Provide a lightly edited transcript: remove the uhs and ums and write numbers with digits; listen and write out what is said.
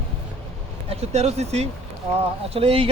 113 CC. আসলে এই।